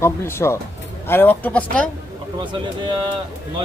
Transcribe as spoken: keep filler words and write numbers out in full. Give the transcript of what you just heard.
Complete সহ। আর অক্টোপাসটা? Octopus হলে যে।